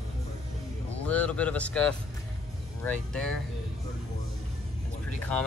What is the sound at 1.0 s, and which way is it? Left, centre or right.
Speech, centre.